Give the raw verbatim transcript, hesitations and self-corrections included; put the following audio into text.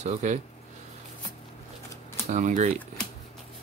Okay. Sounding great.